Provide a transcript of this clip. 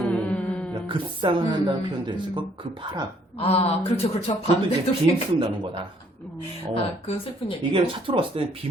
그냥 급상을 한다는 표현도 있을 거 급하락. 아, 그렇죠, 그렇죠. 그것도 이제 반대도 빔 쓴다는 거다. 아, 그건 슬픈 얘기. 이게 차트로 봤을 때는.